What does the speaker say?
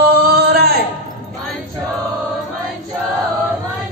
Rai.